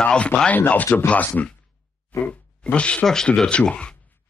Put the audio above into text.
Auf Brian aufzupassen. Was sagst du dazu?